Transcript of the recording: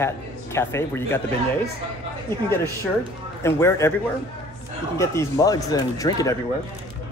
Cafe where you got the beignets. You can get a shirt and wear it everywhere. You can get these mugs and drink it everywhere.